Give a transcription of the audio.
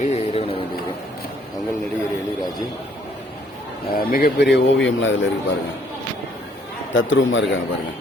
இறைவனை வேண்டுகிறேன். உங்கள் நடிகர் எலிராஜ். மிகப்பெரிய ஓவியம்லாம் அதில் இருக்கு பாருங்க. தத்ரூபமாக இருக்காங்க பாருங்க.